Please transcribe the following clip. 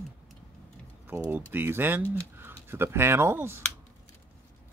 Fold these in to the panels.